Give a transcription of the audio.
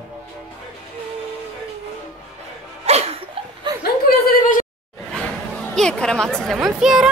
Manco cosa state facendo? Io e Caramazzo siamo in fiera.